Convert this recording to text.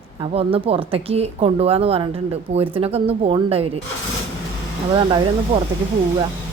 അപ്പോൾ ഒന്ന് പുറത്തേക്ക് കൊണ്ടുപോകാമെന്ന് പറഞ്ഞിട്ടുണ്ട്. പൂരത്തിനൊക്കെ ഒന്ന് പോകുന്നുണ്ട് അവർ. അപ്പോൾ കണ്ടോ, അവരൊന്ന് പുറത്തേക്ക് പോവുക.